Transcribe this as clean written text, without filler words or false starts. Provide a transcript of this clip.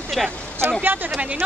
Cioè, c'è un piatto tremendo.